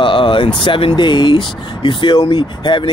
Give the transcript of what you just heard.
In 7 days. You feel me? Having